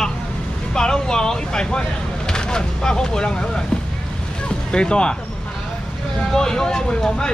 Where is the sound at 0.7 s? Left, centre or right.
Centre.